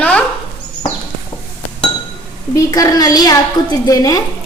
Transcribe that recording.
ಬೀಕರ್ನಲ್ಲಿ ಹಾಕುತ್ತಿದ್ದೇನೆ.